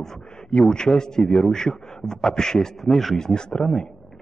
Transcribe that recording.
И участие верующих в общественной жизни страны.